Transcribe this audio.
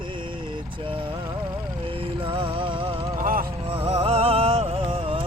চাইলাম।